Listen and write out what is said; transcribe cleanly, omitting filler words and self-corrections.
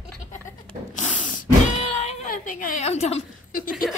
Dude, I think I am dumb.